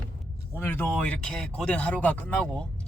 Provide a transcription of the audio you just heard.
오늘도 이렇게 고된 하루가 끝나고.